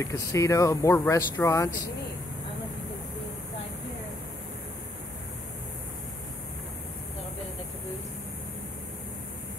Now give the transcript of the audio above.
The casino, more restaurants. Pretty neat. I don't know if you can see inside here. A little bit of the caboose.